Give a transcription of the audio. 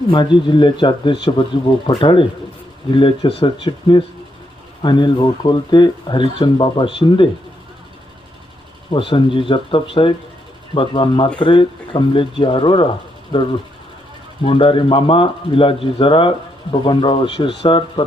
माजी जिल्ह्याचे अध्यक्ष बजूभाऊ पठाडे, जिल्ह्याचे सरचिटणीस अनिल भाऊ कोलते, हरिचंद बाबा शिंदे, वसंतजी जगताप साहेब, भगवान म्हात्रे, कमलेशजी अरोरा, दगडू बोंडारे मामा, विलासजी जराळ, बबनराव शिरसाट.